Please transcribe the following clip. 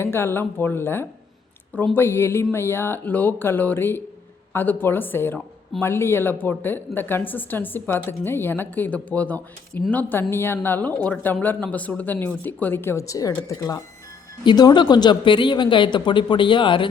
தேங்காயெல்லாம் போடல, ரொம்ப எளிமையாக லோ கலோரி அது போல் செய்கிறோம். மல்லி இலை போட்டு இந்த கன்சிஸ்டன்சி பார்த்துக்குங்க. எனக்கு இது போதும். இன்னும் தண்ணியானாலும் ஒரு டம்ளர் நம்ம சுடு தண்ணி ஊற்றி கொதிக்க வச்சு எடுத்துக்கலாம். இதோடு கொஞ்சம் பெரிய வெங்காயத்தை பொடி பொடியாக.